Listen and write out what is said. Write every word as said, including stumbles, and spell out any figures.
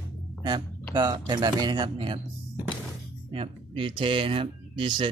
นะครับก็เป็นแบบนี้นะครับนี่ครับ นะครับดีเทนะครับดีเซ